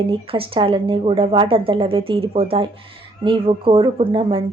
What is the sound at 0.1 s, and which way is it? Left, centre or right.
A woman's voice, right.